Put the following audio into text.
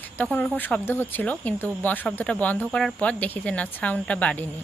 তখন ওরকম শব্দ হচ্ছিল, কিন্তু শব্দটা বন্ধ করার পর দেখি যে না, সাউন্ডটা বাড়েনি।